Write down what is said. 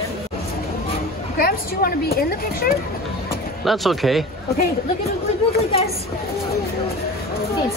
Gramps, do you want to be in the picture? That's okay. Okay, look at Oogly Boogly, guys. Okay.